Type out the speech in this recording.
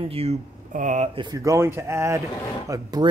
You, if you're going to add a